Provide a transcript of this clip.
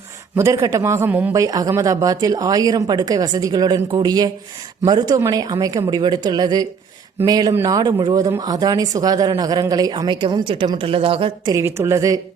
முதற்கட்டமாக மும்பை, அகமதாபாத்தில் 1000 படுக்கை வசதிகளுடன் கூடிய மருத்துவமனை அமைக்க முடிவெடுத்துள்ளது. மேலும் நாடு முழுவதும் அதானி சுகாதார நகரங்களை அமைக்கவும் திட்டமிட்டுள்ளதாக தெரிவித்துள்ளது.